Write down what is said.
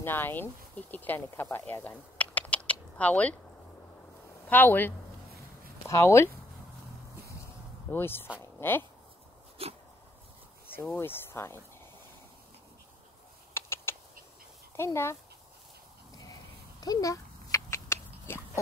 Nein, nicht die kleine Kappa ärgern. Paul? Paul? Paul? So ist fein, ne? So ist fein. Tenda. Tenda. Ja.